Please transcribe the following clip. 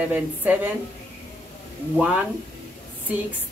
77 16.